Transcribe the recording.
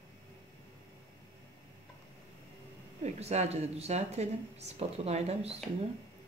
Ve güzelce de düzeltelim spatula ile üstünü.